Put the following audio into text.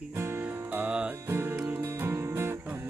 ආදරයෙන්.